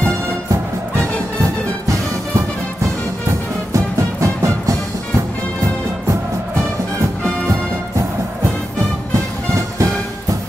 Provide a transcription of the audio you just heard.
(no speech)